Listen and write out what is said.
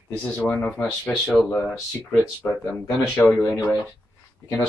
This is one of my special secrets, but I'm gonna show you anyways. You can